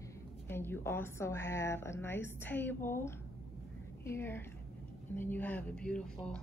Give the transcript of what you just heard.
And you also have a nice table here. And then you have a beautiful